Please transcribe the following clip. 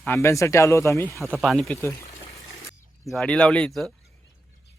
आंब्यांसाठी आलो होतो आम्ही, आता पाणी पितोय. गाडी लावली इथं.